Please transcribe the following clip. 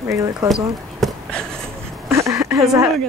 Regular clothes on. Is that?